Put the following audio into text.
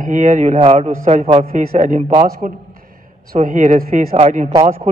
Here you will have to search for Face ID and passcode. So here is Face ID and passcode.